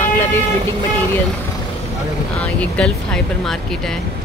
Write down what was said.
Bangladesh building material, ये gulf hyper market है।